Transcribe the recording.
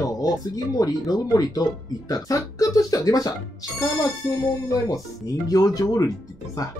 を杉森信盛と言った。作家としては出ました。近松門左衛門。人形浄瑠璃って言ってさ、